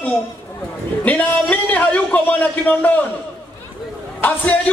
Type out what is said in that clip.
Ninaamini hayuko mwana Kinondoni asiyejua.